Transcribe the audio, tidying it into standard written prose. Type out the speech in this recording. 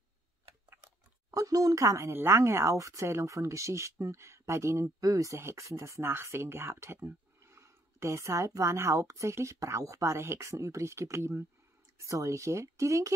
Und nun kam eine lange Aufzählung von Geschichten, bei denen böse Hexen das Nachsehen gehabt hätten. Deshalb waren hauptsächlich brauchbare Hexen übrig geblieben, solche, die den